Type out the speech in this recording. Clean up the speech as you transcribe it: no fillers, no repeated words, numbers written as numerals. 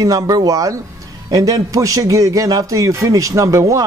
Number one, and then push it again after you finish number one.